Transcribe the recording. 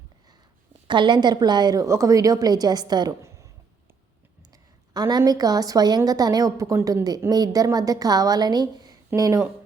కళ్యాణ్ తరపు లాయరు ఒక video play చేస్తారు. అనామిక స్వయంగా తనే ఒప్పుకుంటుంది, మీ ఇద్దరి మధ్య కావాలని నేను.